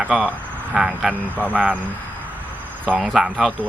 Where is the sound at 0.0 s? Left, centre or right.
Centre.